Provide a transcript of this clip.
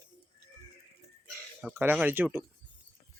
തൽക്കാലം കഴിച്ചു വിട്ടു.